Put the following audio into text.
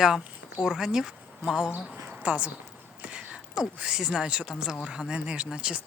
Для органів малого тазу. Ну, всі знають, що там за органи: нижня частина.